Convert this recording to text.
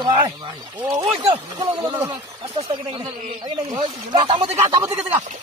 ভাই। ও, ওই তো, চলো, চলো, চলো। আস্তে, আস্তে, আগে, আগে, আগে, আগে। গা, তার মধ্যে, গা, তার মধ্যে গেছে গা।